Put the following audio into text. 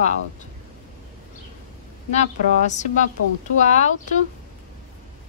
Alto. Na próxima, ponto alto.